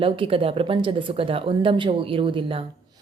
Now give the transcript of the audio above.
ಲೌಕಿಕದ ಪ್ರಪಂಚದ ಸುಖದ ಒಂದಂಶವೂ ಇರುವುದಿಲ್ಲ.